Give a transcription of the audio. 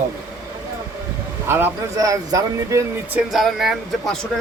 হবে। আর আপনি যারা নেবেন, নিচ্ছেন, যারা নেন যে 500 টাকা।